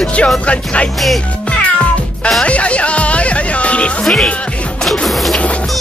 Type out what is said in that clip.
Je suis en train de craquer. Aïe, aïe, aïe, aïe, aïe. Il est fini.